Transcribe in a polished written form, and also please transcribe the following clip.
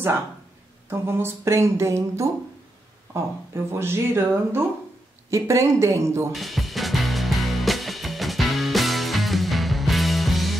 Usar. Então, vamos prendendo, ó, eu vou girando e prendendo.